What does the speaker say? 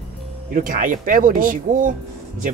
이렇게 아예 빼버리시고 이제.